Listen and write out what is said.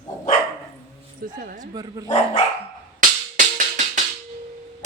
చూసావా? బర్ర.